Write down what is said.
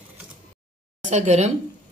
सा गरम।